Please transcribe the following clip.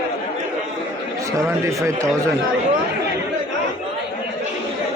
75,000.